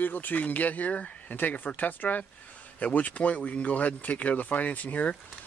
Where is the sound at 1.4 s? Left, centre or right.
Left.